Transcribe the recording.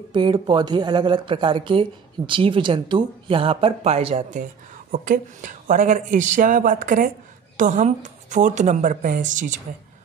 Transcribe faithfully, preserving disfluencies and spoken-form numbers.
पेड़ पौधे, अलग अलग प्रकार के जीव जंतु यहाँ पर पाए जाते हैं। ओके, और अगर एशिया में बात करें तो हम फोर्थ नंबर पे हैं इस चीज़ में।